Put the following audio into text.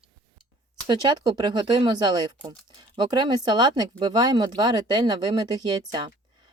Спочатку приготуємо заливку. В окремий салатник вбиваємо 2 ретельно вимитих яйця.